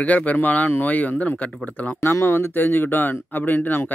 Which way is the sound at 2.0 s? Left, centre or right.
Left.